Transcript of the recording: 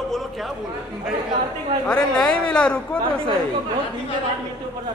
बोलो क्या बोलो? अरे नहीं मिला, रुको तो सही।